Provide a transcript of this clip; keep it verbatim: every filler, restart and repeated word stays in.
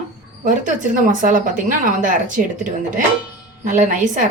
வறுத்து வச்சுருந்த மசாலா பார்த்திங்கன்னா நான் வந்து அரைச்சி எடுத்துகிட்டு வந்துட்டேன். நல்லா நைஸாக.